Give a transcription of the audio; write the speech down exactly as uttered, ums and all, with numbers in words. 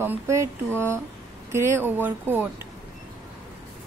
Compared to a grey overcoat.